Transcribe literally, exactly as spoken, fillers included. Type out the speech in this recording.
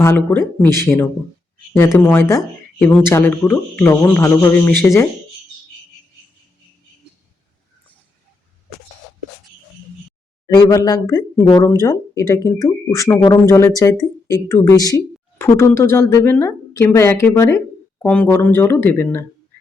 ভালো করে মিশিয়ে নেব, যাতে ময়দা এবং চালের গুঁড়ো লবণ ভালোভাবে মিশে যায়। আর এবার লাগবে গরম জল। এটা কিন্তু উষ্ণ গরম জলের চাইতে একটু বেশি। ফুটন্ত জল দেবেন না, কিংবা একেবারে কম গরম জলও দেবেন না।